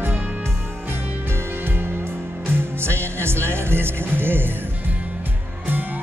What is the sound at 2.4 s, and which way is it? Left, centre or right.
Music, right.